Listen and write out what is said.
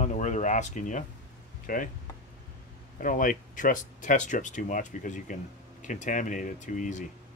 To where they're asking you. Okay. I don't like test strips too much because you can contaminate it too easy.